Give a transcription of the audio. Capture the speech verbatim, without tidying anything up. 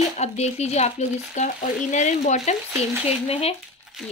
अब देख लीजिए आप लोग इसका, और inner and bottom same shade में है।